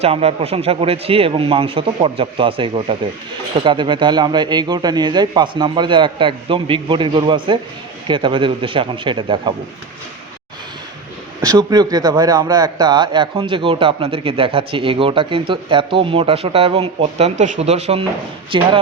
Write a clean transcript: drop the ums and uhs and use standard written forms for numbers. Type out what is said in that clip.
চামড়ার প্রশংসা করেছি এবং মাংস তো পর্যাপ্ত আছে এই গরুটাতে। তো কাদের ভাই, তাহলে আমরা এই গরুটা নিয়ে যাই। 5 নাম্বারে যে একটা একদম বিগ বডির গরু আছে, ক্রেতা ভাইদের উদ্দেশ্যে এখন সেটা দেখাবো। সুপ্রিয় ক্রেতা ভাইরা, আমরা একটা এখন যে গরুটা আপনাদেরকে দেখাচ্ছি, এই গরুটা কিন্তু এত মোটাসোটা এবং অত্যন্ত সুদর্শন চেহারা।